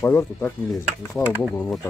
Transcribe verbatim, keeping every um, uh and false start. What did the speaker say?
Поверту так не лезет. Ну, слава богу, он вот так.